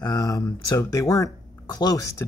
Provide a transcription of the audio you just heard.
So they weren't close to